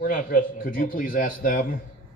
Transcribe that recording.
We're not addressing the Could you please ask them?